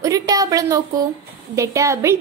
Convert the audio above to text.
ഒരു ടേബിൾ നോക്കൂ. The table.